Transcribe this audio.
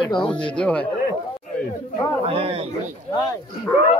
Bonito, é.